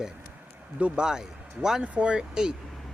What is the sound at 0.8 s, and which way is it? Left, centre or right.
A man's voice, centre.